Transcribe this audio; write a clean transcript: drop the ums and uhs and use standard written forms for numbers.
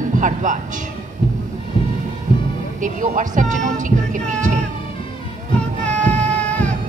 भारद्वाज। देवियों और सज्जनों, ठीक उनके पीछे।